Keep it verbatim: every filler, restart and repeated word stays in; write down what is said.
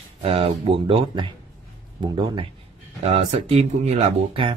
Uh, buồng đốt này, buồng đốt này, uh, sợi tim cũng như là búa cam.